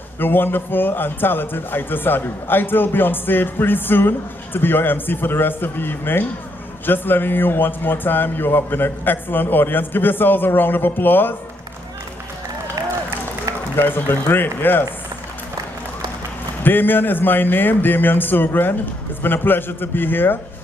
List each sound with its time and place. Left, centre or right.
0.2 s a man's voice: left
13.7 s a man's voice: left
16.6 s a man's voice: left